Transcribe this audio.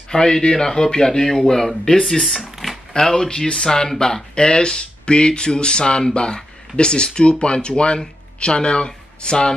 How you doing? I hope you are doing well. This is LG soundbar SP2 soundbar. This is 2.1 channel sound.